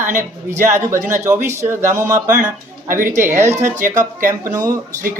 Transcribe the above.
અને બીજા આજુબાજુના 24 ગામોમાં પણ આવી રીતે હેલ્થ ચેકઅપ કેમ્પનું શ્રી.